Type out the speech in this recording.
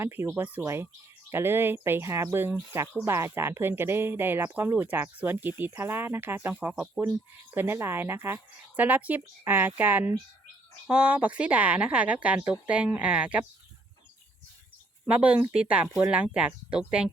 มันผิวบ่สวย ก็เลยไปหาเบิงจากครูบาอาจารย์เพิ่นก็ได้รับความรู้จากสวนกิติธารานะคะ ต้องขอขอบคุณเพิ่นหลายๆนะคะสำหรับคลิปการ ห่อบักซีดานะคะ กับการตกแต่งกับ มาเบิงติดตามผลหลังจากตกแต่ง